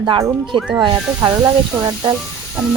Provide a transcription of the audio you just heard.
দারুণ খেতে হয়, এত ভালো লাগে ছোলার ডাল, মানে।